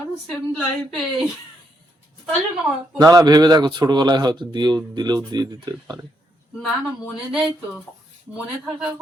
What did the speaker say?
Same লাইফে। না না, ভেবে দেখো, ছোটবেলায় হয়তো দিলেও দিয়ে দিতে পারে। না না, মনে নেই তো, মনে থাকা।